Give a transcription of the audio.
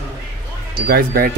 तो guys battery.